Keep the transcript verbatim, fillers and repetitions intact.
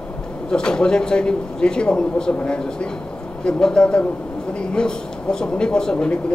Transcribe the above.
जस्तो बजेट चाहिँ नि जेठैमा हुनुपर्छ भने जस्तै त्यो मतदाता पनि यो वर्ष हुनैपर्छ भन्ने कुरा।